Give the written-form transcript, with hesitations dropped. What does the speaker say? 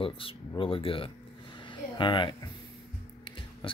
Looks really good. All right. Let's